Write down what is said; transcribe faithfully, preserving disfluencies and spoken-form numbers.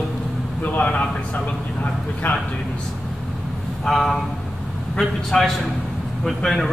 We'll own up and say, look, you know, we can't do this. Um, reputation, we've been around.